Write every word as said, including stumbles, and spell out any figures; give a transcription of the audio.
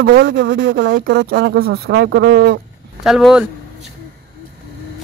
बोल के वीडियो को लाइक करो, चैनल को सब्सक्राइब करो। चल बोल।